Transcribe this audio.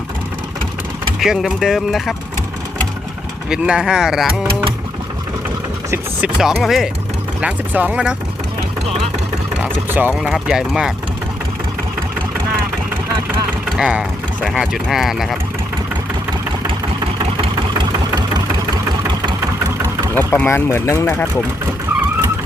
เครื่องเดิมๆนะครับ วินหน้า5หลัง10 12มาพี่ หลัง 12มาเนาะ หลัง 12 นะครับ ใหญ่มาก หน้าเป็น5.5 ใส่ 5.5 นะครับ งบประมาณ10,000นะครับผม